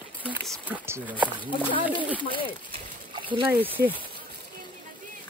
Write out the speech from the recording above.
Let's put. Ulai ase.